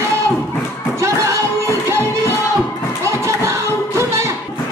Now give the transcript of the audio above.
Jamaca wiilkaygiiow oo jamaca tunaya.